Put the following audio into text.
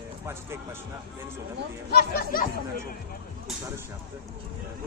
Maçı tek başına Deniz oynadı diyebilirim. Birbirinden çok kurtarış yaptı.